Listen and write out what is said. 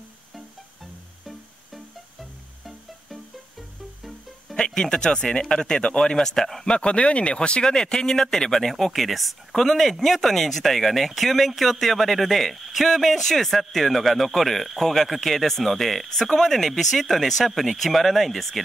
はい、ピント調整ね、ある程度終わりました。まあ、このようにね、星がね、点になってればね、OK です。このね、ニュートニー自体がね、球面鏡と呼ばれるで、球面収差っていうのが残る光学系ですので、そこまでね、ビシッとね、シャープに決まらないんですけれ